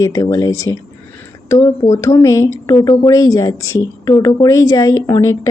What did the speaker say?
যেতে বলেছে। তো প্রথমে টোটো করেই যাচ্ছি, টোটো করেই যাই অনেকটা।